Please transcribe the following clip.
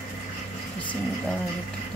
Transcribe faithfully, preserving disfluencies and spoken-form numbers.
됐습니다. 이렇게.